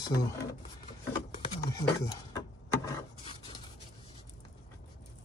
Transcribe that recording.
So I have to.